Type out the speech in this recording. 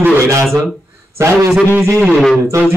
भइरहेछ। सायद यसरी चाहिँ चलचित्र।